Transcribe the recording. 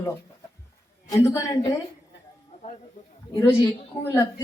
ఎందుకనంటే ఈరోజు ఎక్కువ లబ్ధి.